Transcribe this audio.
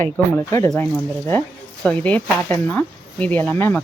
கைக்கு உங்களுக்கு டிசைன் வந்துடுது. ஸோ இதே பேட்டர்ன் தான், மீதி எல்லாமே நம்ம.